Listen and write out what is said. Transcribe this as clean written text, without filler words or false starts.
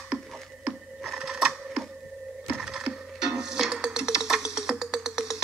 (no speech)